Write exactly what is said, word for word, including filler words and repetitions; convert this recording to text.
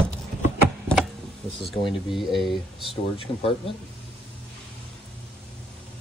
This is going to be a storage compartment.